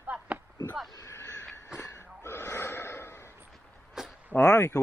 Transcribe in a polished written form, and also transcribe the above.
A, Mikołaj.